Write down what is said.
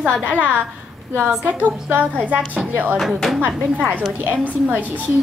Giờ đã là kết thúc thời gian trị liệu ở nửa gương mặt bên phải rồi thì em xin mời chị Chi.